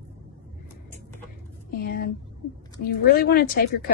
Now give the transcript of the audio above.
And you really want to tape your